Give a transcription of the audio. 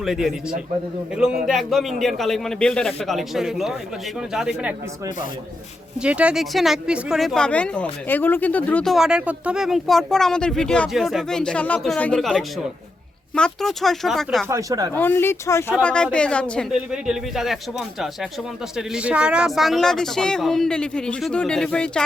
দিয়ে দিচ্ছি। এগুলো কিন্তু একদম ইন্ডিয়ান কালেকশন, মানে বেল্টের একটা কালেকশন এগুলো। এগুলো যে কোনো যা দেখবেন এক পিস করে পাবেন। যেটা দেখছেন এক পিস করে পাবেন। এগুলো কিন্তু দ্রুত অর্ডার করতে হবে এবং পরপর আমাদের ভিডিও আপলোড হবে ইনশাআল্লাহ। আপনারা কিন্তু কালেকশন। মাত্র 600 টাকা, 600 টাকা। অনলি 600 টাকায় পেয়ে যাচ্ছেন। Delivery charge 150, 150টা delivery. সারা বাংলাদেশে হোম ডেলিভারি, শুধু ডেলিভারি।